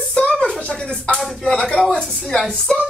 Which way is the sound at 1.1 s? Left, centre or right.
Centre.